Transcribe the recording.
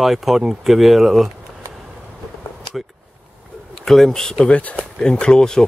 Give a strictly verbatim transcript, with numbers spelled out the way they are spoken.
Tripod and give you a little quick glimpse of it in close up.